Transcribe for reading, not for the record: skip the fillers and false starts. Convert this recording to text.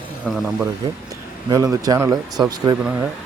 அந்த நம்பருக்கு. மேலும் இந்த சேனலை சப்ஸ்கிரைப் பண்ணுங்கள்.